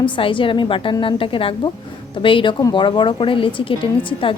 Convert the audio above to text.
সাইজের আমি বাটার নানটাকে রাখবো, তবে এইরকম বড় বড় করে লেচি কেটে নিচ্ছি তার।